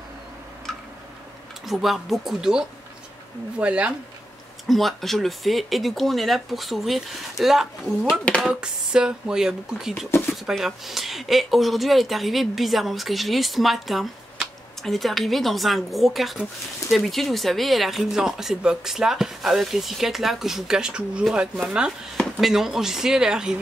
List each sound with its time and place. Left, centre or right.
0.7 s a sound: centre
1.7 s speech: centre
4.6 s speech: centre